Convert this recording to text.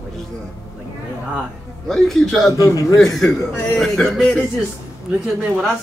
Like red eye. Why you keep trying to throw the red though? Man, it's just because, man, when I